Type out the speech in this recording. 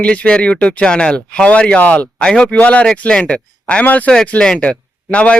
Englishware YouTube channel. How are you all? I hope you all are excellent. I am also excellent. Now I